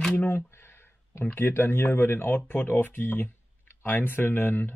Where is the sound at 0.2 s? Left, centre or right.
Left.